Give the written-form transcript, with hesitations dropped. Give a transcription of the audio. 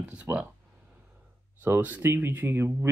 As well. So Stevie G.